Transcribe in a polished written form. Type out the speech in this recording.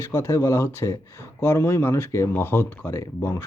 কথায় বলা হচ্ছে, কর্মই মানুষকে মহৎ করে। বংশ।